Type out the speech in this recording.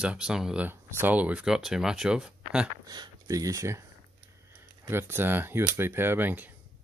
Up some of the solar we've got too much of. Big issue. We've got USB power bank.